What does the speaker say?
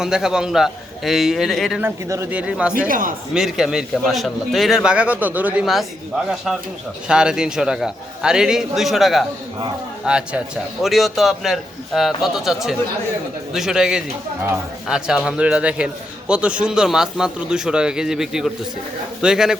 এখন দেখাবো আমরা এই এটার নাম কি দরদি? এটির মাছ মিরকা, মিরকা, মাশাআল্লাহ। তো এটার বাঘা কত দরদি মাছ? বাঘা 350। 350 টাকা। আর এটি 200 টাকা। আচ্ছা আচ্ছা, ওরিও তো আপনার কত চাচ্ছেন? 200 টাকা কেজি। আচ্ছা আলহামদুলিল্লাহ, দেখেন কত সুন্দর মাছ মাত্র 200 টাকা কেজি বিক্রি করতেছে। তো এখানে।